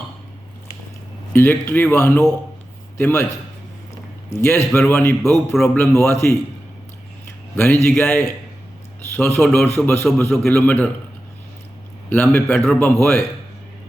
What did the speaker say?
Electric વાહનો તેમજ gas ભરવાની બહુ પ્રોબ્લેમ હોવાથી ઘણી જગ્યાએ 100 100, 150, 200 200 કિલોમીટર લાંબે પેટ્રોલ પંપ હોય.